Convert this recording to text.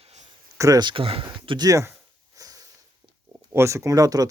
Кришка. Тоді ось акумулятори.